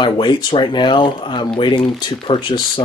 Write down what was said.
My weights right now, I'm waiting to purchase